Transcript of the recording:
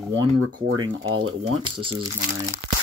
One recording all at once. This is my